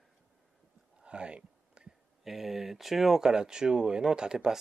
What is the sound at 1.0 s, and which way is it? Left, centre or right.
Whispering, right.